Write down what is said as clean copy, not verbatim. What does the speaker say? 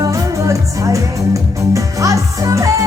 열차에 가슴에.